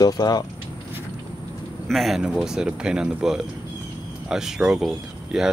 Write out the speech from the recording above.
Stuff out. Man, it was a pain in the butt. I struggled. You had